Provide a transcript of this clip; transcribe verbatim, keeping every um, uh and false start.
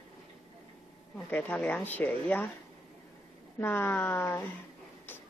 我给他量血压，那。